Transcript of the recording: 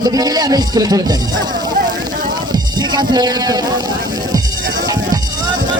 বান্ধবী মিলে আমরা স্কুলে চলে যাই। ঠিক আছে।